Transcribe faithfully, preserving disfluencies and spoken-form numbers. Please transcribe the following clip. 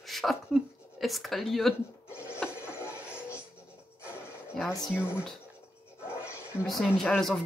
Schatten eskalieren. Ja, ist gut. Wir müssen ja nicht alles auf